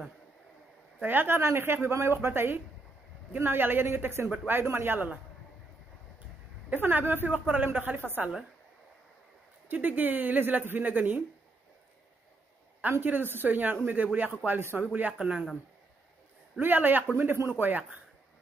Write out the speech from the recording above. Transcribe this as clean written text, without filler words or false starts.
Te yaakaar naa ni xeex bi ba may wax ba tey, ginnaaw Yàlla yéen a ngi teg seen bët, waaye du man, Yàlla la. Defe naa bi ma fi wax problème de Khalifa Sall ci digg législatif yi na gën yi am ci réseaux sociaux yi, ñu naan Oumy Gueye bul yàq coalition bi, bul yàq nangam. Lu Yàlla yàqul mi def mënu koo yàq.